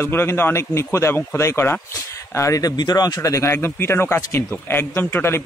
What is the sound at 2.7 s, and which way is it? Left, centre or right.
Speech, left.